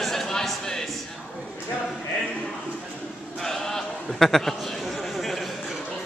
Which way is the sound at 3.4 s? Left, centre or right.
Centre.